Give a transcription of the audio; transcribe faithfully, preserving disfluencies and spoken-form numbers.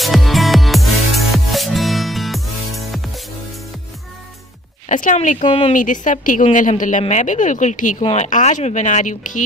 अस्सलाम वालेकुम, उम्मीद है सब ठीक होंगे। अल्हम्दुलिल्लाह मैं भी बिल्कुल ठीक हूँ। और आज मैं बना रही हूँ खीर।